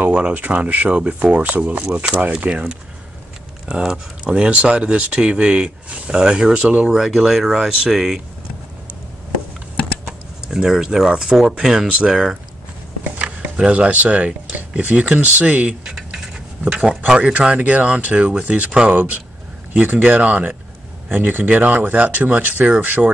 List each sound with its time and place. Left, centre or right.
0.0 s speech: right
6.6 s speech: right
6.9 s speech: centre
10.5 s speech: centre
13.7 s speech: right
15.8 s mechanisms: centre
16.6 s speech: centre
17.2 s speech: right